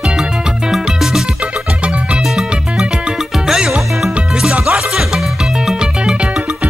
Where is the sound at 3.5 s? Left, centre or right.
Centre.